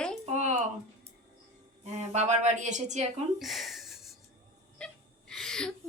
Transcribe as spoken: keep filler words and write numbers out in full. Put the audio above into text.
ও হ্যাঁ, বাবার বাড়ি এসেছি এখন।